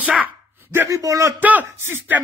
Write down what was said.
Sa. Depi bon lontan, sistèm.